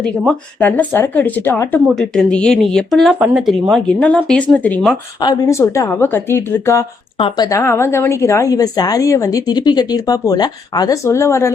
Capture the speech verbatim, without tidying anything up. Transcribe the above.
அதிகமா நல்லா சரக்கு அடிச்சுட்டு ஆட்டம் போட்டுட்டு இருந்தியே, நீ எப்படிலாம் பண்ண தெரியுமா, என்னெல்லாம் பேசுன தெரியுமா அப்படின்னு சொல்லிட்டு அவ கத்திட்டு இருக்கா. அப்பதான் அவன் கவனிக்கிறான், இவ சாரிய வந்து திருப்பி கட்டியிருப்பா போல, அதை சொல்ல வர.